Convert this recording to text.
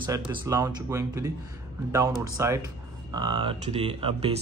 Inside this launch going to the downward side to the base.